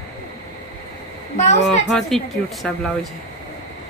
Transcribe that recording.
बहुत ही क्यूट सा ब्लाउज है।